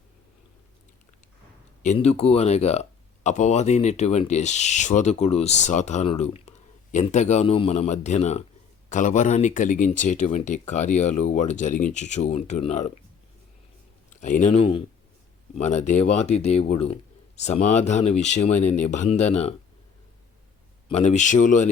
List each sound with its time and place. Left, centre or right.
1.8 s speech: left
14.2 s speech: left
20.8 s speech: left